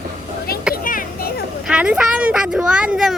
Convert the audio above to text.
우린 키가 안 돼서 못. 다른 사람은 다 좋아하는데.